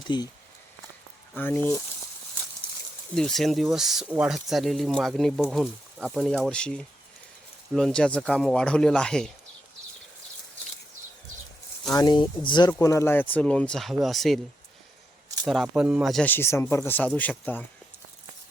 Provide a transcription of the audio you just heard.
ती आणि दिवसेंदिवस वाढत चाललेली मागणी बघून आपण यावर्षी लोणच्याचं काम वाढवलेलं आहे. आणि जर कोणाला याचं लोणचं हवं असेल तर आपण माझ्याशी संपर्क साधू शकता.